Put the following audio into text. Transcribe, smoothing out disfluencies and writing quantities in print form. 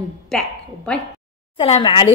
Back. Bye. Asalaamu calaykum.